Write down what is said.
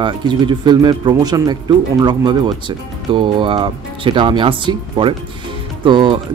কিছু কিছু ফিল্মের প্রমোশন একটু অন্যরকমভাবে হচ্ছে, তো সেটা আমি আসছি পরে। তো।